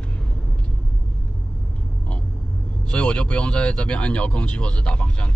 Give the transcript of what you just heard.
哦，所以我就不用在这边按遥控器或者是打方向。